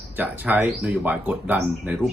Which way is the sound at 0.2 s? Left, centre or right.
Centre.